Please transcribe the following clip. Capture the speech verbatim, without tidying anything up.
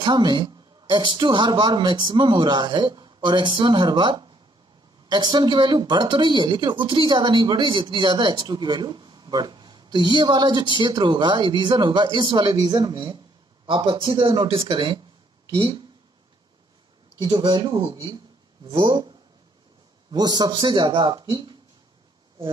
में x to her bar maximum हो रहा है और एक्स वन हर बार, एक्स वन की वैल्यू बढ़ तो रही है लेकिन उतनी ज्यादा नहीं बढ़ रही जितनी ज्यादा एक्स टू की वैल्यू बढ़। तो ये वाला जो क्षेत्र होगा, ये रीजन होगा, इस वाले रीजन में आप अच्छी तरह नोटिस करें कि कि जो वैल्यू होगी वो वो सबसे ज्यादा आपकी।